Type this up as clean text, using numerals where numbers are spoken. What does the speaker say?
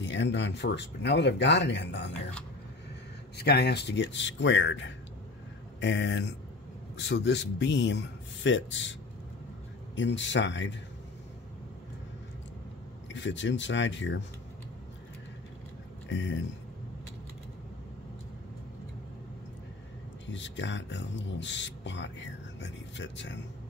The end on first, but now that I've got an end on there, this guy has to get squared. And so this beam fits inside. It fits inside here, and he's got a little spot here that he fits in.